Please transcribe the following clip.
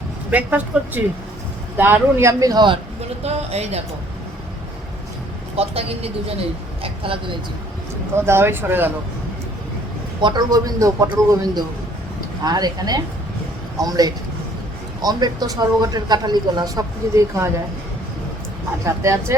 Breakfast করছি, দারুণ yummy খাবার। বলো তো, এই দেখো কর্তা গিন্নি দুজনেই এক থালা তুলেছি, তোমার দাদাভাই সরে গেল। পটল গোবিন্দ, পটল গোবিন্দ। আর এখানে অমলেট। অমলেট তো সর্বঘটের কাঁঠালি কলা, সব কিছু দিয়ে খাওয়া যায়। আর সাথে আছে।